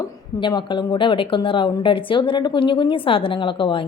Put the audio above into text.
എന്റെ മക്കളും കൂടെ ഇവിടേക്കൊന്ന് റൗണ്ട് അടിച്ച് ഒന്ന് രണ്ട് കുഞ്ഞു കുഞ്ഞു സാധനങ്ങളൊക്കെ വാങ്ങി.